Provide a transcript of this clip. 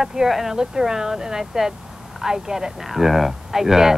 Up here and I looked around and I said, I get it now. Yeah. I get